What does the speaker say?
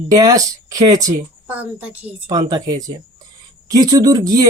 Dash খেয়েছে। পান্তা খেয়েছে। পান্তা খেয়েছে। কিছু দূর গিয়ে।